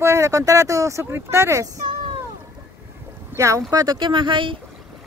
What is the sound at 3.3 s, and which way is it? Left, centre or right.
Speech, right.